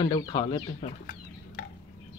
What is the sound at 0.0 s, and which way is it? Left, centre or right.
Speech, centre.